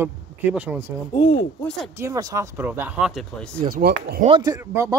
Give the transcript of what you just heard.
Cable show in Salem. Ooh, where's that Danvers Hospital? That haunted place. Yes, well, haunted. By